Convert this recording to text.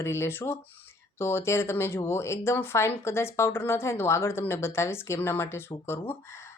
કરી લેશું. તો અત્યારે તમે જુઓ, એકદમ ફાઇન કદાચ પાવડર ન થાય ને તો હું આગળ તમને બતાવીશ કે એમના માટે શું કરવું.